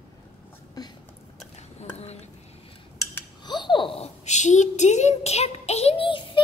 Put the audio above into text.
Come on. Oh, she didn't keep anything.